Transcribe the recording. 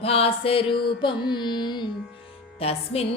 ഭാസരൂപം തസ്മിൻ.